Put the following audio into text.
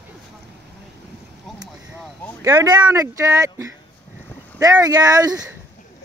Oh my God. Go down it, Jet. There he goes.